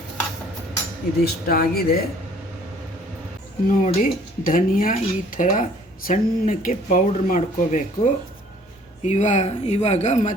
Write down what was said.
ಇದಿಷ್ಟಾಗಿದೆ ನೋಡಿ. ಧನಿಯಾ ಈ ಥರ ಸಣ್ಣಕ್ಕೆ ಪೌಡ್ರ್ ಮಾಡ್ಕೋಬೇಕು. ಇವಾಗ.